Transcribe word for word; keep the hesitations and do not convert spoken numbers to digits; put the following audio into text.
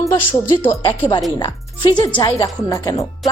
বা সবজি তো একেবারেই না। ফ্রিজে যাই রাখুন না কেন।